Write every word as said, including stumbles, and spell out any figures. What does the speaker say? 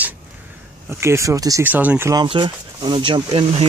Okay, forty-six thousand kilometer. I'm gonna jump in here.